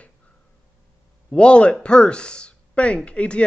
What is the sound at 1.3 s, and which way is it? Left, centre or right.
Speech, left.